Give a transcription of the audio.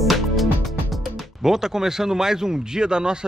Bom, tá começando mais um dia da nossa